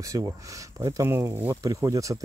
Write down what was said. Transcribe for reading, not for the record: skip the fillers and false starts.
Всего. Поэтому вот приходится.